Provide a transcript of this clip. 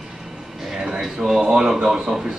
And I saw all of those officers.